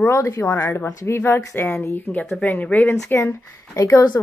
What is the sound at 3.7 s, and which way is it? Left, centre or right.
Speech, left.